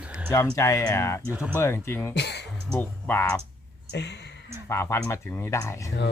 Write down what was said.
ยอมใจยูทูบเบอร์จริงๆ บุกบ่า ฝ่าฟันมาถึงนี้ได้